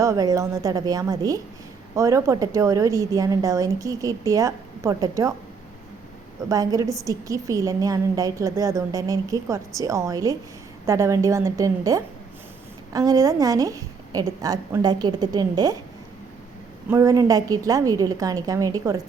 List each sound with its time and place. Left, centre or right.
0.0 s a woman's voice: centre
6.5 s a woman's voice: centre
16.9 s a woman's voice: centre